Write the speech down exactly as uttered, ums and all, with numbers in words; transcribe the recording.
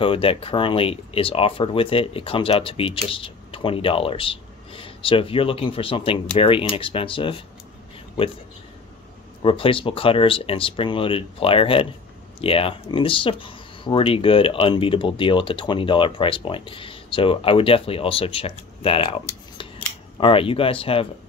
Code that currently is offered with it, it comes out to be just twenty dollars. So if you're looking for something very inexpensive with replaceable cutters and spring-loaded plier head, yeah, I mean, this is a pretty good unbeatable deal at the twenty dollar price point. So I would definitely also check that out. All right, you guys have